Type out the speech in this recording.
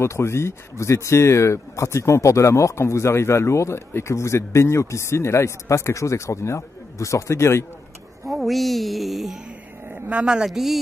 Votre vie, vous étiez pratiquement au port de la mort quand vous arrivez à Lourdes et que vous vous êtes baigné aux piscines et là il se passe quelque chose d'extraordinaire, vous sortez guéri. Oh oui, ma maladie.